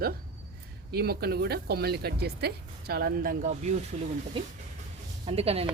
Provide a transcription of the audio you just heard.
ఈ మొక్కను కూడా కొమ్మల్ని కట్ చేస్తే చాలా అందంగా బ్యూటిఫుల్గా ఉంటుంది. అందుకనే.